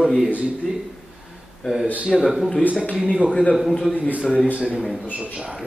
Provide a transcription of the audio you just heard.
Esiti, sia dal punto di vista clinico che dal punto di vista dell'inserimento sociale.